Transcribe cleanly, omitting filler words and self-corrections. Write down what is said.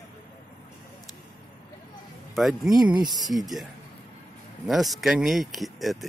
Под ними сидя, на скамейке этой.